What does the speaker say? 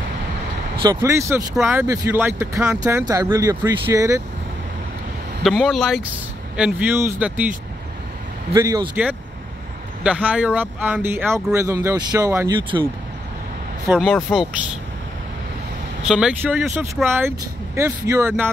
So please subscribe if you like the content. I really appreciate it. The more likes and views that these videos get, the higher up on the algorithm they'll show on YouTube for more folks. So make sure you're subscribed if you're not.